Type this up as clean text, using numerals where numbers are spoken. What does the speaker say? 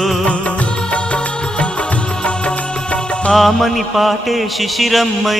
ఆమని పాటే శిశిరమ్మై.